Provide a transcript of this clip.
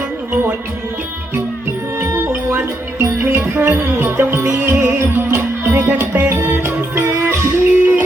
ทั้งหมด ทั้งมวลให้ท่านจงมี ให้ท่านเป็นเศรษฐี